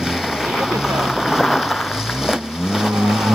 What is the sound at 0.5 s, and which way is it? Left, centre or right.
Boat, centre.